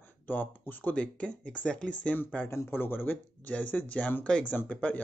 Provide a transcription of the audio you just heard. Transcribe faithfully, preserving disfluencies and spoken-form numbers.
तो आप उसको देख के exactly same pattern follow करोगे जैसे जैम का एग्जाम पेपर।